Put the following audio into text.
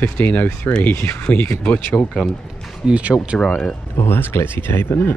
1503, where you can put chalk on, use chalk to write it. Oh, that's glitzy tape, isn't it?